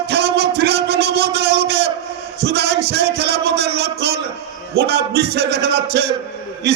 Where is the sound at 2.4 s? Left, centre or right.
Right.